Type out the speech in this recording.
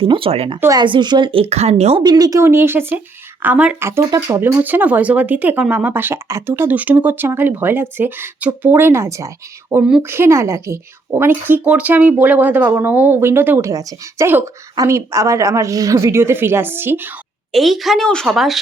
দিনও চলে না। তো অ্যাজ ইউজুয়াল এখানেও বিল্লিকেও নিয়ে এসেছে। আমার এতটা প্রবলেম হচ্ছে না ভয়েস ওভার দিতে, কারণ মামা পাশে এতটা দুষ্টুমি করছে, আমার খালি ভয় লাগছে যে পড়ে না যায়, ওর মুখে না লাগে। ও মানে কী করছে আমি বলে বোঝাতে পারবো না, ও উইন্ডোতে উঠে গেছে। যাই হোক, আমি আবার আমার ভিডিওতে ফিরে আসছি। এইখানেও সবার।